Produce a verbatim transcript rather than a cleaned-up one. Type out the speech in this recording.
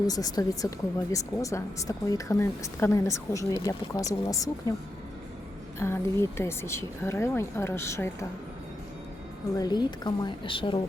Блуза сто відсотків віскоза з такої тканини, з тканини схожої, як я показувала сукню. дві тисячі гривень, розшита лелітками, широка.